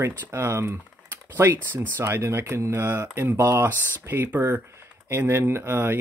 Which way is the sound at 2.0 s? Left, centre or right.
Right.